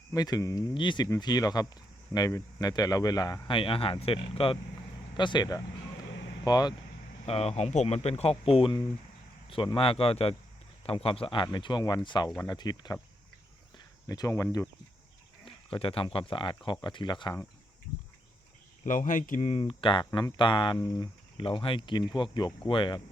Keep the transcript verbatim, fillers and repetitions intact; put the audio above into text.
ไม่ถึง ยี่สิบ นาทีหรอกครับ ในในแต่ละเวลาให้อาหารเสร็จก็ ก็เสร็จอะ เพราะ เอ่อของผมมันเป็นคอกปูน ส่วนมากก็จะ ทำความสะอาดในช่วงวันเสาร์วันอาทิตย์ครับ ในช่วงวันหยุด ก็จะทำความสะอาดคอกอาทิตย์ละครั้ง เราให้กินกากน้ำตาล เราให้กินพวกหยวกกล้วยครับ